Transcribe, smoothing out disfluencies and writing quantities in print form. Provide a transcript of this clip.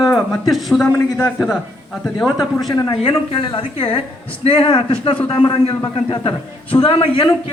ಮತ್ತಿಷ್ಟು ಸುಧಾಮನಿಗೆ ಇದಾಗ್ತದ. ಆತ ದೇವತಾ ಪುರುಷನ ನಾ ಏನೂ ಕೇಳಿಲ್ಲ. ಅದಕ್ಕೆ ಸ್ನೇಹ ಕೃಷ್ಣ ಸುಧಾಮರಂಗಿರ್ಬೇಕಂತ ಹೇಳ್ತಾರೆ. ಸುಧಾಮ ಏನು.